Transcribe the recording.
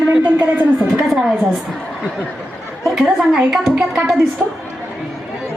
Maintain करायचं नसतं, थुकाच लावायचा असतो. तर खरं सांगा, एका थुक्यात काटा दिसतो?